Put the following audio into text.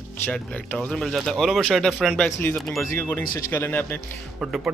Jet black trouser मिल जाता है। All over shirt है, front back sleeve अपनी मर्जी के अकॉर्डिंग स्टिच कर लेना है आपने। और दुपट्टा।